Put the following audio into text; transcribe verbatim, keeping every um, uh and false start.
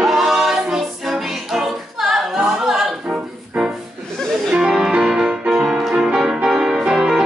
I smoke stumpy oak. La, la, la.